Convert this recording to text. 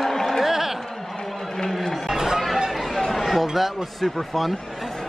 Yeah! Well, that was super fun.